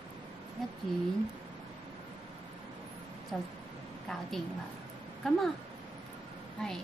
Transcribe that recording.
一捲就搞掂啦。咁啊，係。